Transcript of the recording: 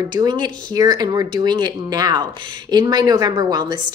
We're doing it here and we're doing it now in my November wellness.